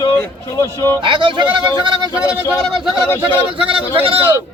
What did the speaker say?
1600।